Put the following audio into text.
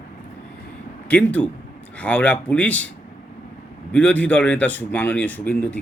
কিন্তু হাওড়া পুলিশ বিরোধী দলনেতা মাননীয় শুভেন্দু।